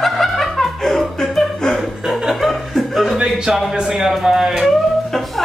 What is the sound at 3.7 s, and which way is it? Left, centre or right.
Speech, centre.